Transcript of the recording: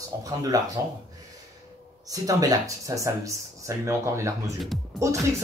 Emprunte de l'argent. C'est un bel acte, ça lui met encore les larmes aux yeux. Autre